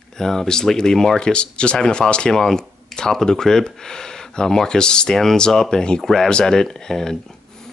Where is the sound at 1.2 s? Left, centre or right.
Left.